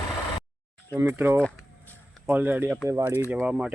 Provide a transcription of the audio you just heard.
તો મિત્રો, ઓલરેડી આપણે વાડી જવા માટે.